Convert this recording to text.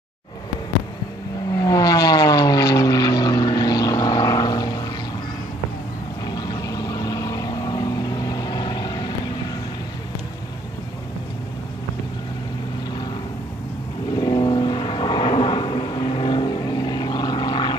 (no speech)